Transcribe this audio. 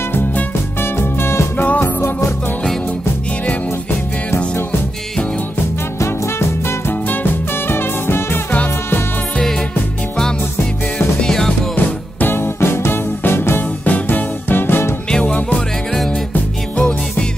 Nosso amor tão lindo, iremos viver juntinhos. Eu caso com você e vamos viver de amor. Meu amor é grande e vou dividir.